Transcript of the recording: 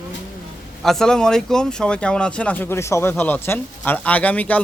আসসালামু আলাইকুম, সবাই কেমন আছেন? আশা করি সবাই ভালো আছেন। আর আগামীকাল